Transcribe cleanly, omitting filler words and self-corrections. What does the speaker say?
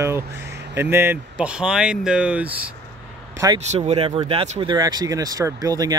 And then behind those pipes or whatever, that's where they're actually going to start building